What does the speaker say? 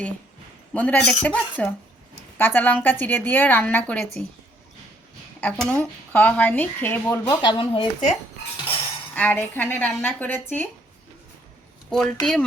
বন্ধুরা দেখতে পাচ্ছ, কাঁচা লঙ্কা চিড়ে দিয়ে রান্না করেছি, এখনও খাওয়া হয়নি, খেয়ে বলবো কেমন হয়েছে। আর এখানে রান্না করেছি পোলট্রির।